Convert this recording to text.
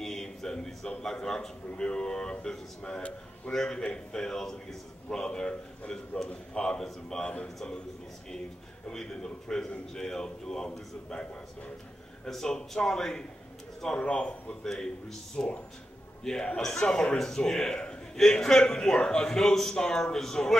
And he's like an entrepreneur, a businessman. When everything fails, and he gets his brother and his brother's partners involved in some of his little schemes, and we either go to prison, jail, do all these are backline stories. And so Charlie started off with a resort. Yeah. A summer resort. Yeah. It couldn't work. A no-star resort.